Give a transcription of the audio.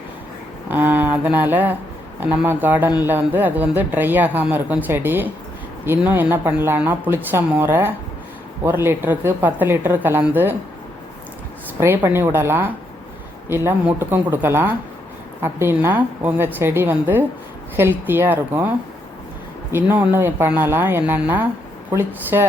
அதனால் நம்ம கார்டனில் வந்து அது வந்து ட்ரை ஆகாமல் இருக்கும் செடி. இன்னும் என்ன பண்ணலான்னா, புளிச்ச மோரை 1 லிட்டருக்கு 10 லிட்டரு கலந்து ஸ்ப்ரே பண்ணி விடலாம். இல்லை மூட்டுக்கும் கொடுக்கலாம். அப்படின்னா உங்கள் செடி வந்து ஹெல்த்தியாக இருக்கும். இன்னும் ஒன்று பண்ணலாம். என்னென்னா, புளிச்ச